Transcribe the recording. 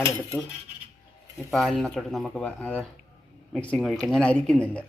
പാലെടുത്തു. ഈ പാലിനകത്തോട്ട് നമുക്ക് അത് മിക്സിങ് ഒഴിക്കാം. ഞാൻ അരിക്കുന്നില്ല.